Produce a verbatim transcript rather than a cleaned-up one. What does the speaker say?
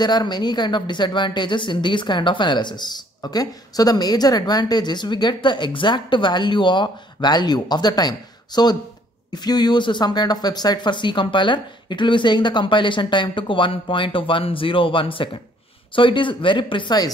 There are many kind of disadvantages in these kind of analysis. Okay, so the major advantage is we get the exact value or value of the time. So if you use some kind of website for C compiler, it will be saying the compilation time took one point one zero one second. So it is very precise.